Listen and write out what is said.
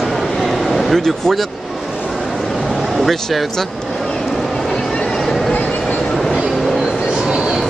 Люди ходят, угощаются.